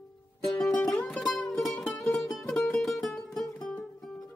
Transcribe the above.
(no speech)